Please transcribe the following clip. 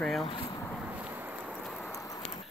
Trail.